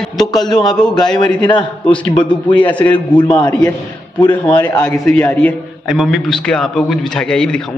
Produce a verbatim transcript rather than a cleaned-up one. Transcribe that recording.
तो कल जो वहाँ पे वो गाय मरी थी ना, तो उसकी बदबू पूरी ऐसे करके गूल में आ रही है, पूरे हमारे आगे से भी आ रही है। आई मम्मी भी उसके यहाँ पे कुछ बिछा के आई भी दिखाऊंगा।